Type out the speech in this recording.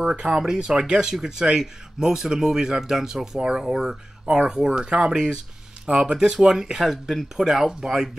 Comedy. So I guess you could say most of the movies I've done so far are horror comedies. But this one has been put out by